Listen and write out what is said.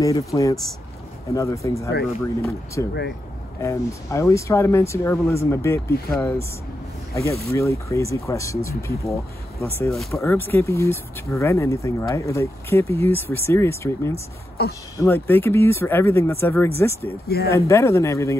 Native plants and other things that have berberine in it too. Right. And I always try to mention herbalism a bit because I get really crazy questions from people. They'll say like, but herbs can't be used to prevent anything, right? Or they can't be used for serious treatments. And like, they can be used for everything that's ever existed. Yeah. And better than everything.